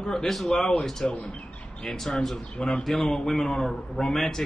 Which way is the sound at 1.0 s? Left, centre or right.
Left.